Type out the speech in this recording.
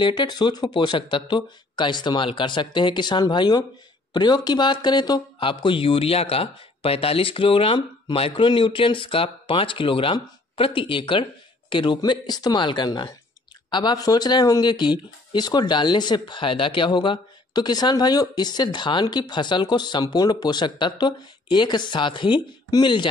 Related सूक्ष्म पोषक तत्व का इस्तेमाल कर सकते हैं। किसान भाइयों, प्रयोग की बात करें तो आपको यूरिया का 45 किलोग्राम, माइक्रोन्यूट्रिएंट्स का 5 किलोग्राम प्रति एकड़ के रूप में इस्तेमाल करना है। अब आप सोच रहे होंगे कि इसको डालने से फायदा क्या होगा, तो किसान भाइयों, इससे धान की फसल को संपूर्ण पोषक तत्व एक साथ ही मिल जाए।